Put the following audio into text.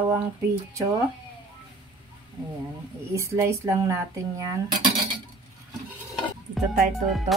Dalawang picho. Ayan, i-slice lang natin yan. Dito tayo tuto.